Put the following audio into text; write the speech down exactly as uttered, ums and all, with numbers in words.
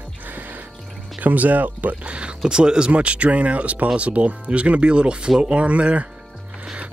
Comes out, but let's let as much drain out as possible. There's gonna be a little float arm there.